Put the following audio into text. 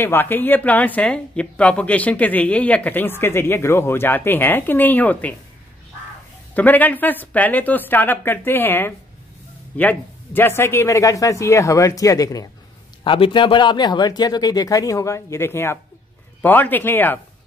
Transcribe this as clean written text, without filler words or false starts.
वाकई ये प्लांट्स हैं, ये प्रोपोगेशन के जरिए या कटिंग्स के जरिए ग्रो हो जाते हैं कि नहीं होते। तो मेरे गार्डन फ्रेंड्स पहले तो स्टार्टअप करते हैं, या जैसा कि मेरे गार्डन फ्रेंड्स ये हवर्थिया देख रहे हैं आप, इतना बड़ा आपने हवर्थिया तो कहीं देखा नहीं होगा। ये देखें आप, पॉट देख लें आप।